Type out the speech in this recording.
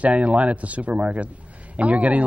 Standing in line at the supermarket, and you're getting